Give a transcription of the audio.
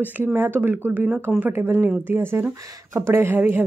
इसलिए मैं तो बिल्कुल भी ना कंफर्टेबल नहीं होती ऐसे ना कपड़े हैवी हैवी।